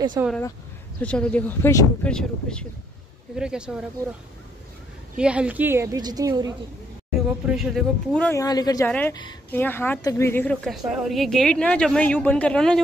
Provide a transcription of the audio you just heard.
ऐसा हो रहा था। तो चलो देखो फिर शुरू, फिर शुरू, फिर शुरू, देख रहे हो कैसा हो रहा है पूरा। ये हल्की है अभी जितनी हो रही थी। देखो प्रेशर देखो पूरा यहाँ लेकर जा रहा है, यहाँ हाथ तक भी देख रहे हो कैसा है। और ये गेट ना जब मैं यूँ बंद कर रहा हूँ ना,